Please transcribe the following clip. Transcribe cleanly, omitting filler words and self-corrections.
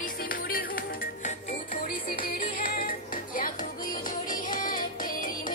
सी मुड़ी हूँ, तू थोड़ी सी टेढ़ी है, क्या खूब ये जोड़ी है तेरी।